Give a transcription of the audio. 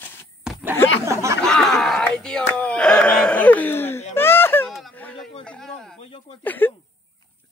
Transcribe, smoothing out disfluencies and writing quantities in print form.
¡Ay, Dios! Voy yo con el tiburón, voy yo con el tiburón.